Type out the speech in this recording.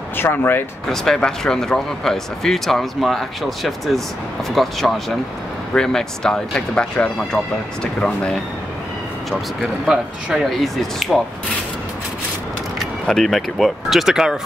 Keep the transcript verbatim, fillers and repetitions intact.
SRAM Red, got a spare battery on the dropper post. A few times my actual shifters, I forgot to charge them. Rear mechs died. Take the battery out of my dropper, stick it on there. Job's a good one. But to show you how easy it is to swap. How do you make it work? Just to clarify.